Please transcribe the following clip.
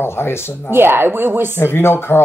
Heisen now. Yeah, it was. If you know Carl.